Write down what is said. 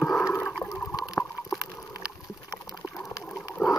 (no speech)